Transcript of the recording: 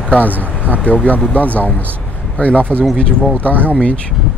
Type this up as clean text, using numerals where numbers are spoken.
Casa até o Viaduto das Almas, para ir lá fazer um vídeo e voltar realmente.